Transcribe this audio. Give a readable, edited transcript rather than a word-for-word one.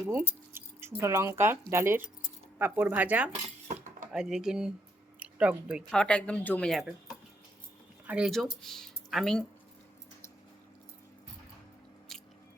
লেবু, শুকনো লঙ্কা, ডালের পাঁপড় ভাজা, আর এদিকে টক দই। খাওয়াটা একদম জমে যাবে। আর এই যে আমি।